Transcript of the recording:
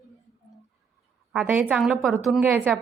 आता हे चांगलं परतून घ्यायचं.